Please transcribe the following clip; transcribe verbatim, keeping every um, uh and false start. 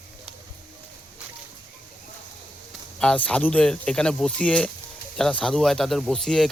আর সাধুদের এখানে বসিয়ে, যারা সাধু হয় তাদের বসিয়ে।